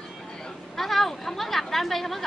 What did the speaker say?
Thôi thôi, không có gặp Đam không có gặp.